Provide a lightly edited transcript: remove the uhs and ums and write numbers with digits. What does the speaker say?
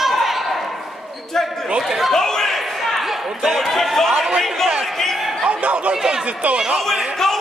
You take this. Rotate. Go with it. Rotate. Go with it, Keith. Go with it, Keith. Go with it, Keith. Oh, no, don't just throw it up, man. Go with it. Go.